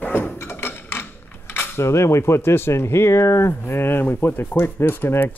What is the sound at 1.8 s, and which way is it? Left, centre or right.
Speech, left.